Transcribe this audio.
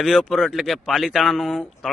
Highway ઉપર એટલે કે પાલીતાણાનું.